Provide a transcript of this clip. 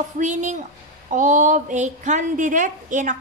Of winning of a candidate in a